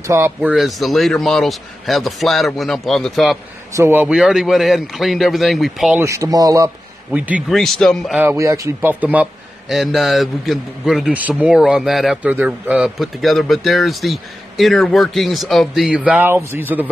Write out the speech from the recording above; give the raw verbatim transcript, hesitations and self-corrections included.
Top, whereas the later models have the flatter one up on the top. So uh, we already went ahead and cleaned everything. We polished them all up. We degreased them. Uh, we actually buffed them up, and uh, we're going to do some more on that after they're uh, put together. But there's the inner workings of the valves. These are the